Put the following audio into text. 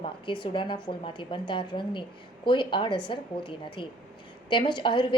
કેસુડાના ફૂલમાંથી બનતા રંગની કોઈ આડઅસર હોતી નથી. તેમજ આયુર્વેદ.